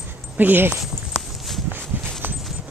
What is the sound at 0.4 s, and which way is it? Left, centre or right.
Speech, right.